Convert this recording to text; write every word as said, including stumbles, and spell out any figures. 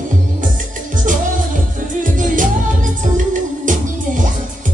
Trying to figure your little.